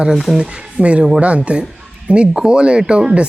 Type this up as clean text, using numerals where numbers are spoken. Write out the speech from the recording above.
వెళ్తుంది. మీరు కూడా అంతే. మీ గోల్ ఏంటో.